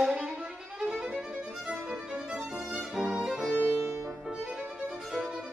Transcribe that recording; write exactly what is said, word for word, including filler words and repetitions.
(no speech)